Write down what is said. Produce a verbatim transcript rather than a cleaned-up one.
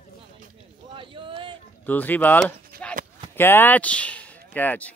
दूसरी ball, catch, catch.